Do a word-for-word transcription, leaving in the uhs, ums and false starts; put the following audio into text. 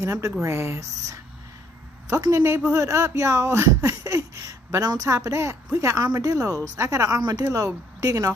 Up the grass. Fucking the neighborhood up, y'all. But on top of that, we got armadillos. I got an armadillo digging a